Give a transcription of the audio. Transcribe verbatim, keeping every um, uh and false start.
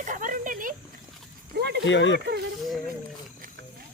అయ్యో అయ్యో.